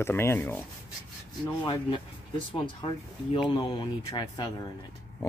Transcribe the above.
With a manual. No, this one's hard. You'll know when you try feathering it.